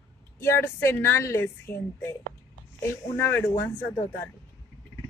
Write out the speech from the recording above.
Y arsenales, gente. Es una vergüenza total.